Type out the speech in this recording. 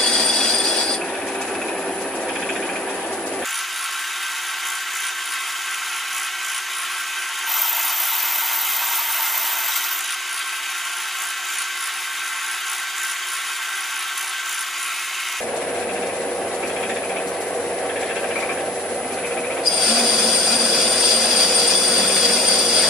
(no speech)